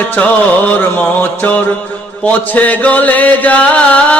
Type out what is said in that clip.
চর মচর পছে গলে যায়।